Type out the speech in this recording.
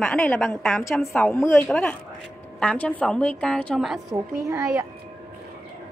Mã này là bằng 860 các bác ạ. 860k cho mã số Q2 ạ.